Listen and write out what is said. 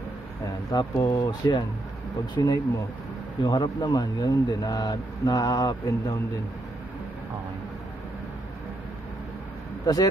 Ayan, tapos yan, pag swipe mo, yung harap naman, ganun din, na up and down din. Okay. Tapos.